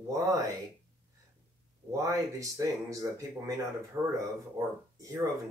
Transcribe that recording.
Why these things that people may not have heard of or hear of in